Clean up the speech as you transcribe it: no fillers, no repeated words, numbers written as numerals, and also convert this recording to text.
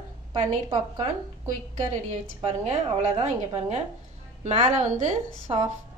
பன்னீர் popcorn குயிக்காக ready ஆயிடுச்சு பாருங்கள். அவ்வளோதான். இங்கே பாருங்கள், மேலே வந்து சாஃப்ட்.